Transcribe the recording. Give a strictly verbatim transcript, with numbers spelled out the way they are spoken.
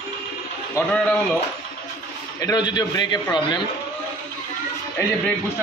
ঘটনাটা হলো, এটারও যদিও ব্রেকের প্রবলেম, এই যে ব্রেক বুস্টার।